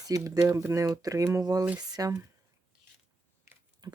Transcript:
Всі б де б не утримувалися.